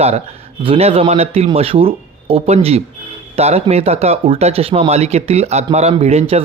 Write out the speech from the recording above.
Car, जुन्या जमान्यातील मशहूर open jeep, तारक मेहता का उल्टा चष्मा मालिकेतील आत्माराम भिडेंच्या.